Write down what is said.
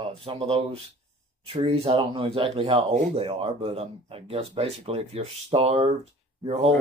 Some of those trees, I don't know exactly how old they are, but I guess basically if you're starved your whole